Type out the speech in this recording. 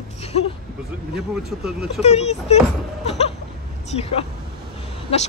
Боже, мне бы вот что-то на что-то. Туристы. Тихо. Наш.